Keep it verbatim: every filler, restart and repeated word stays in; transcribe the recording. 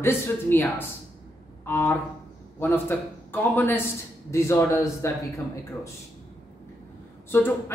Dysrhythmias are one of the commonest disorders that we come across. So to